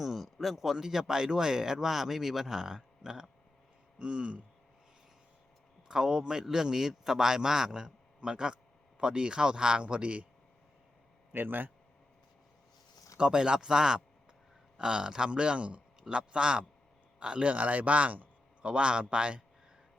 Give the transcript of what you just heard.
เรื่องคนที่จะไปด้วยแอดว่าไม่มีปัญหานะครับ เขาไม่เรื่องนี้สบายมากนะ มันก็พอดีเข้าทางพอดี เห็นไหม ก็ไปรับทราบ ทำเรื่องรับทราบ เรื่องอะไรบ้าง ก็ว่ากันไป